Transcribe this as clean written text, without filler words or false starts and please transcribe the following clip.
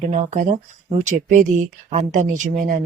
కదా, నువ్వు చెప్పేది అంత నిజమేనా?